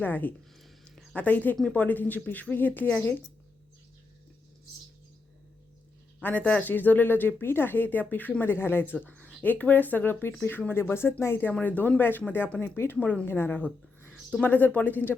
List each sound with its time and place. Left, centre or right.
0.0 s speech: left
6.2 s speech: left
8.4 s speech: left
9.0 s a sound: left
9.4 s speech: left
11.6 s speech: left